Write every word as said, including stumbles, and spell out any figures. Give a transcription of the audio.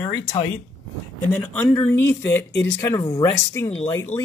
Very tight. And then underneath it, it is kind of resting lightly.